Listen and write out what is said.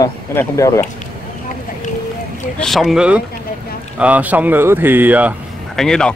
Cái này không đeo được à? Song ngữ. Song ngữ thì anh ấy đọc.